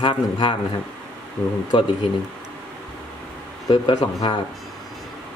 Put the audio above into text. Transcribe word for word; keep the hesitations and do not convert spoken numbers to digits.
ภาพหนึ่งภาพนะฮะเดี๋ยวผมกดอีกทีหนึ่ง ปึ๊บก็สองภาพ